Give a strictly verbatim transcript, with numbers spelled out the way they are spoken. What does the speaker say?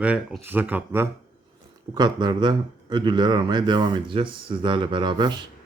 Ve otuza katla. Bu katlarda ödülleri aramaya devam edeceğiz sizlerle beraber.